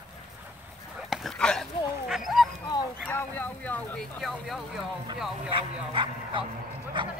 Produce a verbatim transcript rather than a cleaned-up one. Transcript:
Jau, jau, jau, jau, jau, jau, jau, jau, jau.